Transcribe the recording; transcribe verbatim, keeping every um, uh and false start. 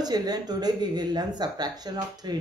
Children, today we will learn subtraction of three.